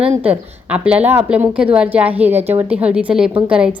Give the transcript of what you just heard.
नंतर आपल्याला आपलं मुख्यद्वार जे आहे त्याच्यावरती हळदीचं लेपन करायचं.